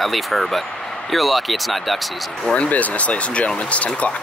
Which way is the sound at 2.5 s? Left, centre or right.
Left.